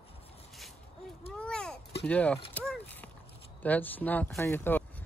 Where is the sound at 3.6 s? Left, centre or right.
Centre.